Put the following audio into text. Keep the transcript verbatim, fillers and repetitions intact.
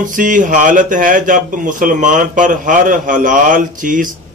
सी हालत है जब मुसलमान पर हर हलाल चीज?